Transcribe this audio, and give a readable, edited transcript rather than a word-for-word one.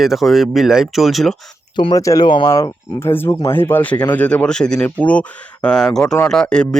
দেখো FB live চলছিল, তোমরা চাইলেও আমার ফেসবুক মাহিপাল সেখানেও যেতে পারো। সেদিনের পুরো ঘটনাটা FB।